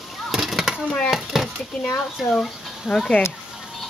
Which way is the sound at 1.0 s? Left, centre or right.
Centre.